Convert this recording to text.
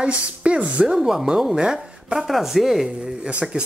Mas pesando a mão, né, para trazer essa questão.